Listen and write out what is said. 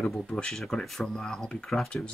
Brushes. I got it from Hobbycraft. It was